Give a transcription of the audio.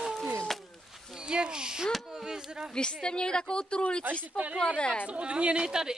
Ježkovi zraky. Vy jste měli takovou truhlici s pokladem. Jsou odměny tady.